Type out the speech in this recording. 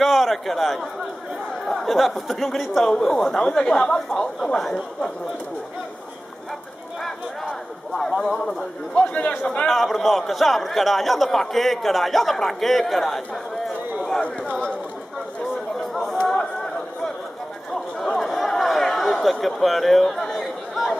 Agora, caralho. Filha da puta não gritou. Não, ainda ganhava a falta. Abre, Mocas, abre, caralho. Anda para quê, caralho? Anda para quê, caralho? Puta que pariu.